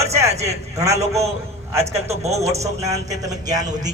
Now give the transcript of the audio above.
છે, આજે ઘણા લોકો આજકાલ તો બહુ વોટ્સઅપના અંતે તમે જ્ઞાન વધી.